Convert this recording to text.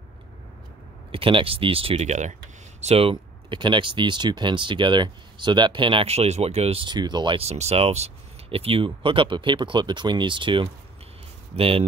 It connects these two together. So it connects these two pins together. So that pin actually is what goes to the lights themselves. If you hook up a paper clip between these two, then